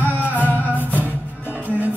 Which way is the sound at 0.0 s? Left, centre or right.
Right.